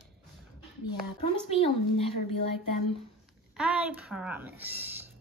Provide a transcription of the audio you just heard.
Yeah, promise me you'll never be like them. I promise.